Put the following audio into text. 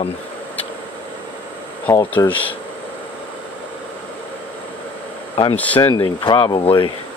halters. I'm sending probably